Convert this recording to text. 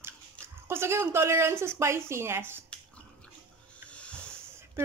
Kusog yung tolerance sa spiciness.